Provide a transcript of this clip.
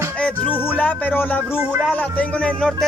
Esdrújula, pero la brújula la tengo en el norte.